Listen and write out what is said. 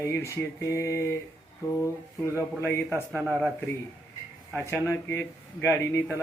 येडशी येथे तो तुळजापूरला येत असताना रात्री अचानक एक गाडीने त्याला.